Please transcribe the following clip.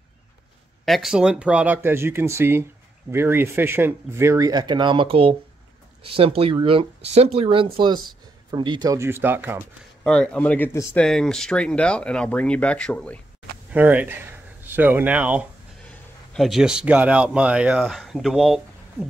Excellent product, as you can see. Very efficient, very economical. Simply Rinseless from detailjuice.com. All right, I'm gonna get this thing straightened out and I'll bring you back shortly. All right, so now I just got out my DeWalt